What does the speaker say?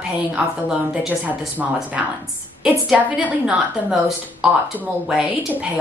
Paying off the loan that just had the smallest balance. It's definitely not the most optimal way to pay